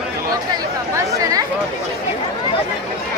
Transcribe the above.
Burj Khalifa. बस।